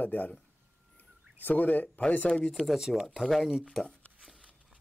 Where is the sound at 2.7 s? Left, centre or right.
Centre.